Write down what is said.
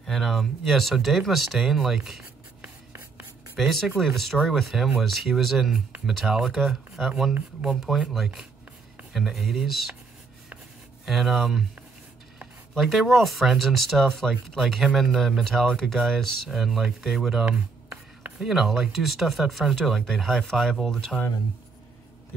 And yeah, so Dave Mustaine, like, basically the story with him was he was in Metallica at one point, like in the 80s. And like they were all friends and stuff, like him and the Metallica guys, and like they would you know, like do stuff that friends do, like they'd high five all the time and